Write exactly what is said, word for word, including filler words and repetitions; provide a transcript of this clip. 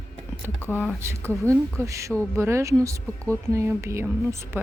Така цікавинка, що обережно спекотний об'єм. Ну, спека.